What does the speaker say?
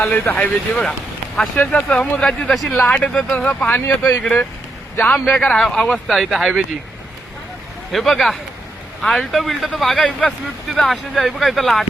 आलं इथं हायवेची बघा, अक्षरशः समुद्राची जशी लाट येतो तसं पाणी येतं इकडे. जाम बेकार अवस्था आहे इथं हायवेची. हे बघा, आल्टो बिल्टो तर बघा, हे बघा स्विफ्टची तर अक्षरशः, हे बघा इथं लाट.